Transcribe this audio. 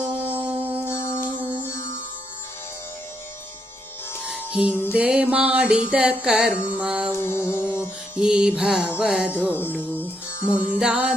ಹಿಂದೆ ಮಾಡಿದ ಕರ್ಮವು ಈ ಭವದೊಳು ಮುಂದಾದ.